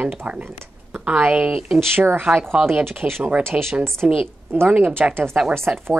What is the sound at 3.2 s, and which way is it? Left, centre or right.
Speech, right.